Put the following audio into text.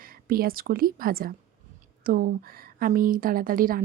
পেঁয়াজ কলি ভাজা। তো আমি তাড়াতাড়ি রান্না।